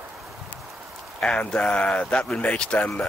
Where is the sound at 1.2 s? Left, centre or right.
Centre.